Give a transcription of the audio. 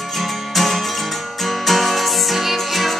I've seen you.